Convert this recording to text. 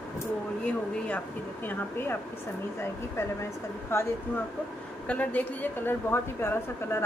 तो ये हो गई आपकी, देखिए यहाँ पे आपकी समीज़ आएगी। पहले मैं इसका दिखा देती हूँ आपको, कलर देख लीजिए, कलर बहुत ही प्यारा सा कलर।